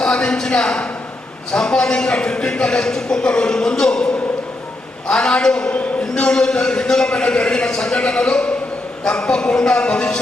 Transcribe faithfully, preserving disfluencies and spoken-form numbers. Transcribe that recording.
సాధించిన సంపాదించిన fifteenth August ఒక రోజు ముందు ఆనాడు హిందువులు హిందువుల పైన జరిగిన సంఘటనలు తప్పకుండా భవిష్యత్.